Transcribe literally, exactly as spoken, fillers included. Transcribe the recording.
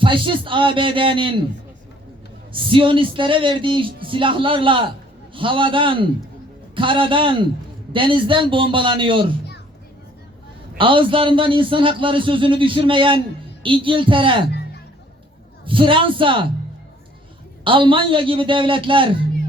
Faşist A B D'nin Siyonistlere verdiği silahlarla havadan, karadan, denizden bombalanıyor. Ağızlarından insan hakları sözünü düşürmeyen İngiltere, Fransa, Almanya gibi devletler.